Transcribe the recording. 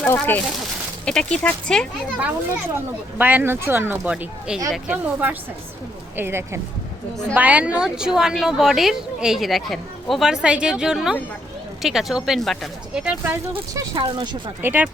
ওকে, এটা কি থাকছে? 52-54। 52-54 বডি। এই যে দেখেন, একদম ওভার সাইজ। এই যে দেখেন 52-54 বডির, এই যে দেখেন ওভার সাইজের জন্য, ঠিক আছে, ওপেন বাটন। এটার প্রাইস হচ্ছে 950 টাকা। এটার।